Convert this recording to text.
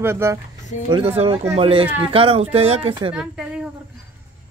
¿Verdad? Sí, ahorita solo como le explicaron a usted ya que se... Dijo porque...